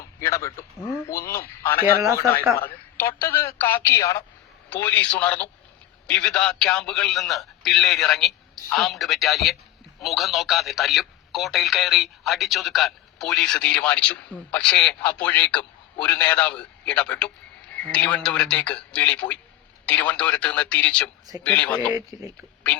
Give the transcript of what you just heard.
ഇടപെട്ടു. ഒന്നും അനങ്ങാൻ പോകണ്ട എന്ന് കേരള സർക്കാർ. പറഞ്ഞു. തൊട്ടത് കാക്കിയാണ്. പോലീസ് ഉണർന്നു. വിവിധ ക്യാമ്പുകളിൽ നിന്ന് പിള്ളേരിറങ്ങി. ആംഡ് ബറ്റാലിയൻ മുഖം നോക്കാതെ തല്ലും. കോട്ടയിൽ കയറി അടിച്ചൊതുക്കാൻ പോലീസ് തീരുമാനിച്ചു. പക്ഷേ അപ്പോഴേക്കും ഒരു നേതാവ് ഇടപെട്ടു. തിരുവനന്തപുരത്തേക്ക് വിളി പോയി. തിരുവനന്തപുരത്ത് നിന്ന് തിരിച്ചും വിളി വന്നു. സെക്രട്ടേറിയറ്റിലേക്ക്.